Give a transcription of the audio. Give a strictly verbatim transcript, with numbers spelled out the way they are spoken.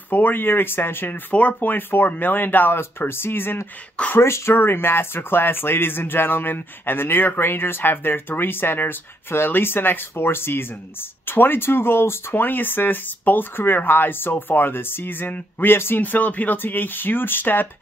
Four-year extension, four point four million dollars per season. Chris Drury masterclass, ladies and gentlemen, and the New York Rangers have their three centers for at least the next four seasons. twenty-two goals, twenty assists, both career highs so far this season. We have seen Filip Chytil take a huge step.